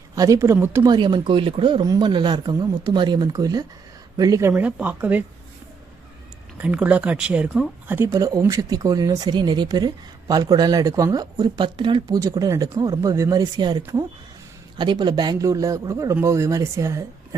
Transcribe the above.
அதே போல் முத்துமாரியம்மன் கோயிலில் கூட ரொம்ப நல்லா இருக்குங்க. முத்துமாரியம்மன் கோயிலில் வெள்ளிக்கிழமையில பார்க்கவே கண்கொள்ளா காட்சியாக இருக்கும். அதே போல் ஓம் சக்தி கோயிலும் சரி, நிறைய பேர் பால் குடம்லாம் எடுக்குவாங்க. ஒரு 10 நாள் பூஜை கூட நடக்கும். ரொம்ப விமரிசையாக இருக்கும். அதே போல் பெங்களூரில் கூட ரொம்ப விமரிசையாக.